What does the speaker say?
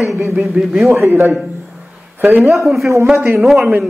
بيوحي إليه. فإن يكن في أمتي نوع من